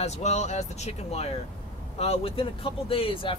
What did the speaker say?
As well as the chicken wire. Within a couple days after